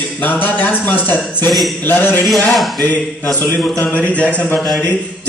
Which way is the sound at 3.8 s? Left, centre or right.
Centre.